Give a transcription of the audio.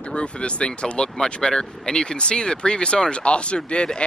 The roof of this thing to look much better, and you can see the previous owners also did